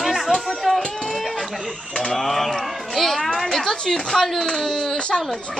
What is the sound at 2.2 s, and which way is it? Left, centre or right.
Speech, centre.